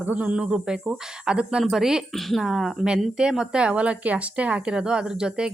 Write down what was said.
ನುಣ್ಣಗೆ ರುಬ್ಬಬೇಕು. ಅದಕ್ಕೆ ನಾನು ಬರೀ ಮೆಂತ್ಯ ಮತ್ತು ಅವಲಕ್ಕಿ ಅಷ್ಟೇ ಹಾಕಿರೋದು. ಅದ್ರ ಜೊತೆಗೆ.